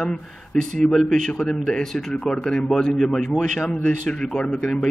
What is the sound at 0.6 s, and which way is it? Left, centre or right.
Speech, centre.